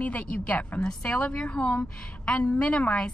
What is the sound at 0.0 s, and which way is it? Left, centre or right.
A woman's voice, left.